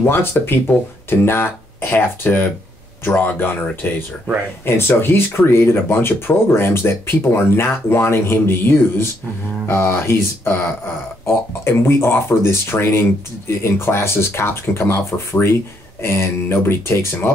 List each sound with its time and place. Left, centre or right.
0.0 s speech: left